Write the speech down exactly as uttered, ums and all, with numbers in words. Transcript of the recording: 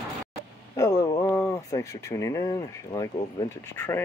Hello all, thanks for tuning in. If you like old vintage trains,